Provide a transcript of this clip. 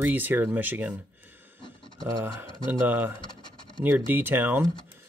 Here in Michigan. And near D-Town.